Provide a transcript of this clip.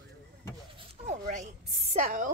All right, so